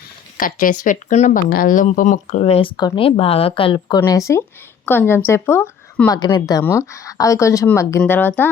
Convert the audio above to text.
Cut చేసి పెట్టుకున్న బంగాళదుంప ముక్కలు వేసుకొని బాగా కలుపుకొనేసి కొంచెం సేపు మగ్గనిద్దాము. అవి కొంచెం మగ్గిన తర్వాత.